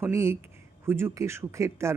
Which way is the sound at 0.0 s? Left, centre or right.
Centre.